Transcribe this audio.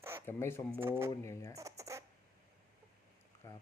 จะไม่สมบูรณ์อย่างเงี้ย ครับ